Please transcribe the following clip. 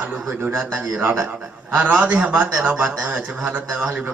လူခွေဒိုဒါတန်ကြီးရောတဲ့။ ဟာရောဒီဟဘတဲ့နော် ဘတဲ့ ချမဟာလတဲ့ ဟာလီ။